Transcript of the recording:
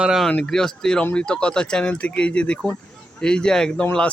নারায়ণ গৃহস্থের অমৃত কথা চ্যানেল থেকে এই যে দেখুন, এই যে একদম লাস্ট।